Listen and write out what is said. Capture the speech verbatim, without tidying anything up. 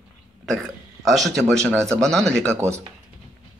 Так, а что тебе больше нравится, банан или кокос?